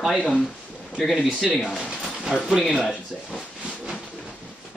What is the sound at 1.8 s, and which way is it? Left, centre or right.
Pigeon, centre.